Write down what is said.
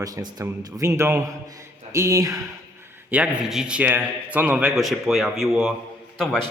Właśnie z tą windą. I jak widzicie, co nowego się pojawiło, to właśnie.